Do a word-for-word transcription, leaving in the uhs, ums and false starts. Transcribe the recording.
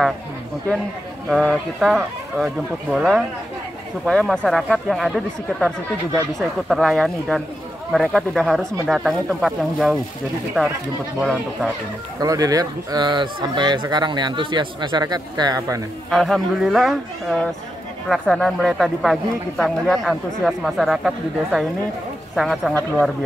Mungkin eh, kita eh, jemput bola supaya masyarakat yang ada di sekitar situ juga bisa ikut terlayani dan mereka tidak harus mendatangi tempat yang jauh. Jadi kita harus jemput bola untuk saat ini. Kalau dilihat eh, sampai sekarang nih antusias masyarakat kayak apa nih? Alhamdulillah eh, pelaksanaan mulai tadi pagi kita melihat antusias masyarakat di desa ini sangat-sangat luar biasa.